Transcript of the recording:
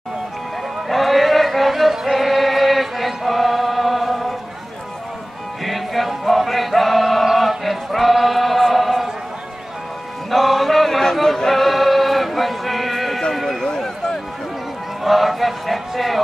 Era casa seca în foc, iscăt poble dat praf, nu lumea nu. Mă.